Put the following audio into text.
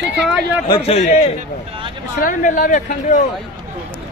اچھا جی، اچھا جی۔ پچھلا وی میلہ ویکھن دیو۔